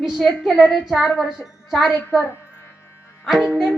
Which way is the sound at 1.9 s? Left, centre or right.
Left.